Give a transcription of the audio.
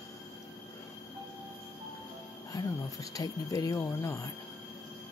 I don't know if it's taking a video or not.